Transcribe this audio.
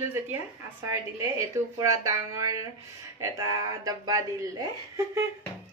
যেতিয়া আচাৰ দিলে, এইটো পূৰা ডাঙৰ এটা ডাব্বা দিলে।